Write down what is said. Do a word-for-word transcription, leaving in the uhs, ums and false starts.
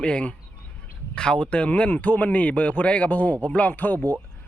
เอง เขาเติมเงินทูมันนี่เบอร์ผู้ใดกับบ่ฮู้ผมลองโทรบุ